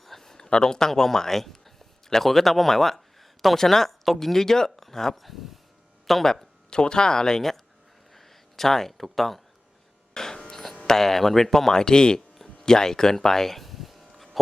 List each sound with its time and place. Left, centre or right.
0.0 s speech: centre
8.1 s a sound: centre
10.2 s mains hum: centre
10.5 s music: centre
10.8 s speech: centre
12.5 s a sound: centre